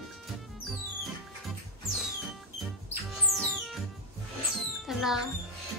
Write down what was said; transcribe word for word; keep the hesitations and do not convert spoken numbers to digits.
탈락.